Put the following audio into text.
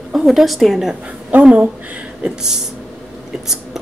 Oh, it does stand up. Oh no, it's.